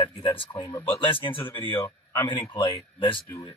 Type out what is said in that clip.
Get that disclaimer, but let's get into the video. I'm hitting play. Let's do it.